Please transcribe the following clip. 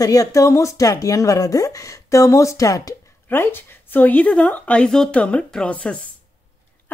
சரியா? தெர்மோஸ்டாட், என் வராது, thermostat, right? So இதுதான் ஐசோதெர்மல் ப்ராசஸ்.